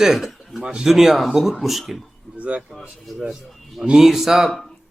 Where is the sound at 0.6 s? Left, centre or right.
Centre.